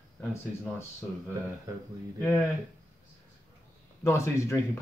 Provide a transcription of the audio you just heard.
Aniseed's a nice sort of herbally. Yeah. Nice easy drinking.